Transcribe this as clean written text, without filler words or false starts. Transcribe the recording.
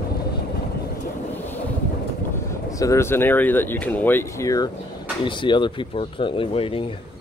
So there's an area that you can wait here. You see other people are currently waiting.